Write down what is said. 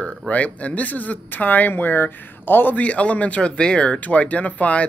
Right? And this is a time where all of the elements are there to identify.